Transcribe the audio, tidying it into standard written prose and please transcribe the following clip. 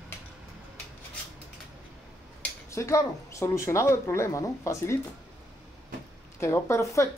Sí, claro, solucionado el problema, ¿no? Facilito. Quedó perfecto.